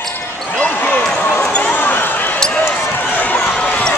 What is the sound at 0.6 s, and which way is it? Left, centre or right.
Basketball bounce, left.